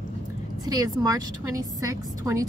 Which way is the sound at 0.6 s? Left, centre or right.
Centre.